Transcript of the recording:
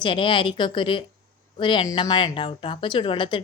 ചില അരിക്കൊക്കെ ഒരു എണ്ണമഴ ഉണ്ടാവും കേട്ടോ. അപ്പോൾ ചുടുവെള്ളത്തിൽ.